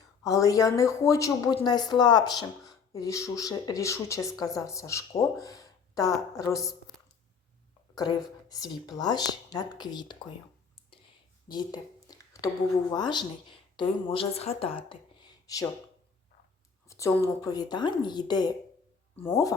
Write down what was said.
Але я не хочу бути найслабшим, рішуче сказав Сашко та розкрив свій плащ над квіткою. Діти, хто був уважний, той може згадати, що в цьому оповіданні йде мова.